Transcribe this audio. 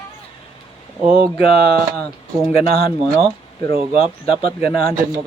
Og kung ganahan mo, no? Pero dapat ganahan din mo.